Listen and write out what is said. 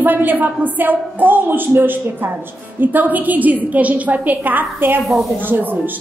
Vai me levar para o céu com os meus pecados. Então o que que diz? Que a gente vai pecar até a volta de Jesus.